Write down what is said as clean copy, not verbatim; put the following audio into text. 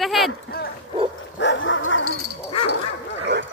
Ahead.